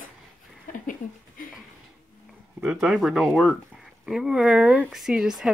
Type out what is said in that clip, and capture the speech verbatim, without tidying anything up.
That diaper don't work. It works. You just have